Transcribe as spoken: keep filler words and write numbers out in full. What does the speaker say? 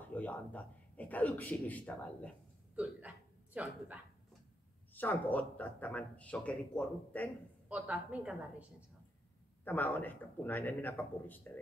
Lahjoja antaa. Ehkä yksi ystävälle. Kyllä, se on hyvä. Saanko ottaa tämän sokerikuorrutteen? Ota, minkä värisen saat? Tämä on ehkä punainen, minäpä puristelen.